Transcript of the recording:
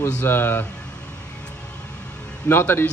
Was not that easy.